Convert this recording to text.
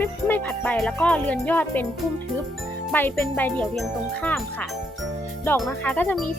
ไม่ผลัดใบแล้วก็เรือนยอดเป็นพุ่มทึบ ใบเป็นใบเดี่ยวเรียงตรงข้ามค่ะ ดอกนะคะก็จะมี